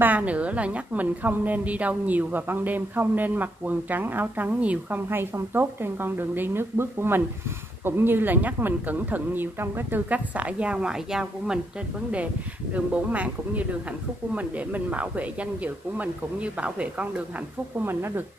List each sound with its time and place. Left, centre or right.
0.0 s a woman's voice: right
5.1 s a woman's voice: right; by 11.6 s centre
12.7 s a woman's voice: right
17.7 s speech: right